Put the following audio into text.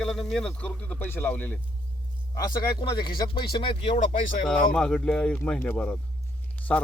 मेहनत करून तिथं पैसे लावलेले आहेत. असं काय कुणाच्या खिशात पैसे नाहीत की एवढा पैसा आता लावला. मागडल्या एक महिन्याभरात.